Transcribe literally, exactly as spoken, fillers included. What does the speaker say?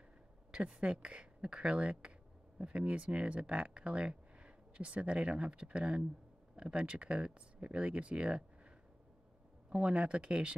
to thick acrylic if I'm using it as a back color, just so that I don't have to put on a bunch of coats. It really gives you a, a one application.